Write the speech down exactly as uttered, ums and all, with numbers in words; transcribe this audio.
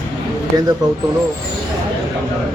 కేంద్ర ప్రభుత్వంలో.